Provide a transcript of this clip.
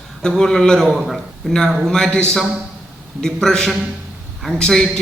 അതുപോലുള്ള രോഗങ്ങൾ, പിന്നെ rheumatism, depression, anxiety.